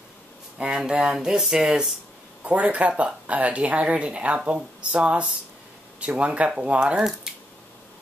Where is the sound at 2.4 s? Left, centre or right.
Right.